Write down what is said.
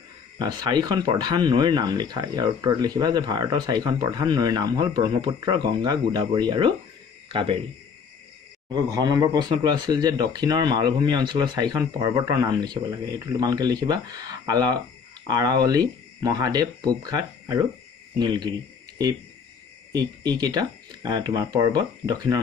চাৰিখন প্ৰধান নৈৰ নাম লিখা। ইয়াৰ উত্তৰত লিখিবা যে ভাৰতৰ চাৰিখন প্ৰধান নৈৰ নাম হ'ল ব্ৰহ্মপুত্ৰ, গংগা, গোদাবৰী আৰু কাবেৰী। ঘ নম্বৰ প্ৰশ্নটো আছিল যে দক্ষিণৰ মালভূমি অঞ্চলৰ চাৰিখন পৰ্বতৰ নাম লিখিব লাগে। এইটো তোমালোকে লিখিবা আৰাৱলী, মহাদেৱ, পূবঘাট আৰু নীলগিৰি। এইকেইটা তোমাৰ পৰ্বত দক্ষিণৰ।